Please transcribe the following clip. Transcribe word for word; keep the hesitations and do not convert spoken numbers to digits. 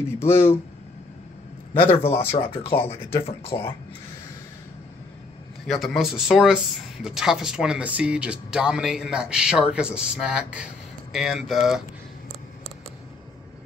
Blue. Another Velociraptor claw, like a different claw. You got the Mosasaurus, the toughest one in the sea, just dominating that shark as a snack. And the